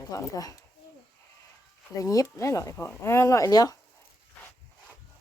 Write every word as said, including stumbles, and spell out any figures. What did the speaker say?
ก่อนก็ได้ยิบได้หน่อยพออ่าหน่อยเดียว